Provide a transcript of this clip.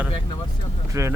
Train.